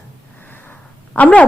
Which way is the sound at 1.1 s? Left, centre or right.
Left.